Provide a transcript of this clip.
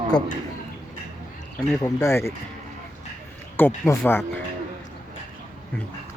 ครับ อันนี้ผมได้ กบมาฝาก